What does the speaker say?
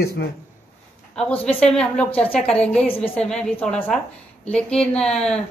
इसमें अब उस विषय में हम लोग चर्चा करेंगे, इस विषय में भी थोड़ा सा, लेकिन।